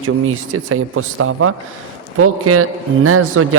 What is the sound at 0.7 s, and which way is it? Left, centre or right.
A man's voice, right.